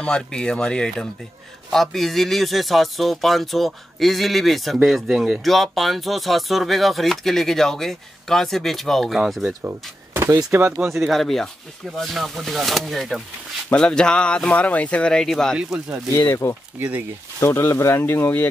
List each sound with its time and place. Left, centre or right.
0.0 s speech: centre
5.4 s speech: centre
9.6 s speech: right
11.0 s speech: centre
13.7 s speech: centre
16.4 s speech: left